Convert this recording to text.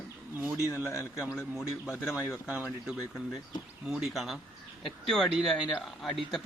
മൂടി എന്നുള്ള നിലക്ക് നമ്മൾ മൂടി ഭദ്രമായി വെക്കാൻ വേണ്ടിയിട്ട് ഉപയോഗിക്കുന്നുണ്ട്. മൂടി കാണാം. ഏറ്റവും അടിയിൽ അതിന്റെ അടിയത്തെ.